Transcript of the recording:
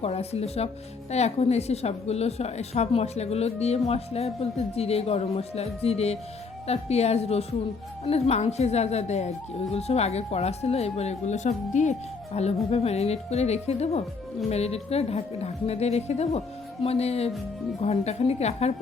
করা ছিল সব। তাই এখন এসে সবগুলো সব মশলাগুলো দিয়ে, মশলা বলতে জিরে, গরম মশলা, জিরে, তার পেঁয়াজ, রসুন, মানে মাংসে যা যা দেয় আর কি, ওইগুলো সব আগে করা ছিল। এবার এগুলো সব দিয়ে ভালোভাবে ম্যারিনেট করে রেখে দেবো। ম্যারিনেট করে ঢাকনা দিয়ে রেখে দেবো, মানে ঘন্টাখানিক রাখার।